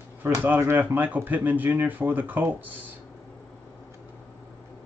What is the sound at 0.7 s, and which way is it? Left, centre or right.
Speech, right.